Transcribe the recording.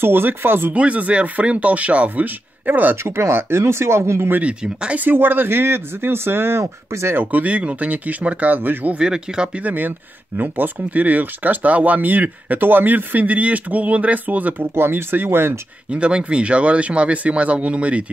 Sousa, que faz o 2-0 frente ao Chaves. É verdade, desculpem lá, eu não sei o algum do Marítimo. Ah, esse é o guarda-redes, atenção. Pois é, é o que eu digo, não tenho aqui isto marcado. Mas vou ver aqui rapidamente. Não posso cometer erros. Cá está, o Amir. Então o Amir defenderia este gol do André Sousa, porque o Amir saiu antes. Ainda bem que vim. Já agora deixa-me ver se saiu mais algum do Marítimo.